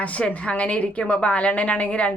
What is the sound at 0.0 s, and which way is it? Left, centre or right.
Speech, left.